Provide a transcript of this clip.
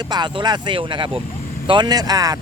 รือเปล่าโซลาร์เซลล์นะครับผมตอนนี้